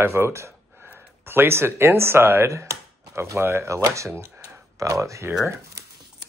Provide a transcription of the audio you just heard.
Vote, place it inside of my election ballot here.